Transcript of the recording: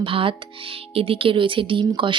ভাত, এদিকে রয়েছে ডিম কষা।